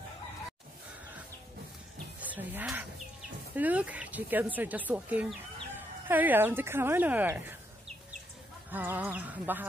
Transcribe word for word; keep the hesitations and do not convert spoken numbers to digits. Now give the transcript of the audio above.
So yeah, look, chickens are just walking around the corner. Ah, baha.